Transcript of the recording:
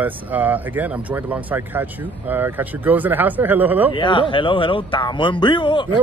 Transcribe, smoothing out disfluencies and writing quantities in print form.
Again, I'm joined alongside Kachu. Kachu goes in the house there. Hello, hello. Yeah, hello, hello. Estamos en vivo.